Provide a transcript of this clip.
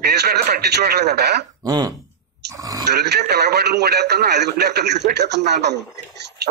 Case పెడితే పట్టించుకోవట్లేదట. దొరికితే పిలకబట్టుకుని కొట్టేస్తాను, అది కొట్టేస్తాను, ఇది కొట్టేస్తాను అంటుంది.